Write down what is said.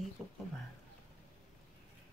Koko ba.